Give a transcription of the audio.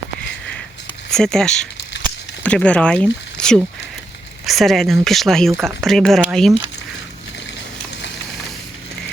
Це теж прибираємо. Цю всередину пішла гілка, прибираємо.